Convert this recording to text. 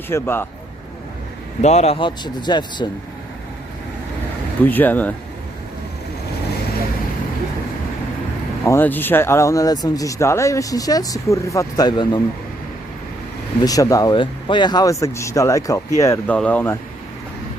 Chyba. Dobra, chodźcie do dziewczyn. Pójdziemy. One dzisiaj, ale one lecą gdzieś dalej, myślicie? Czy kurwa tutaj będą wysiadały? Pojechały sobie gdzieś daleko, pierdolę one.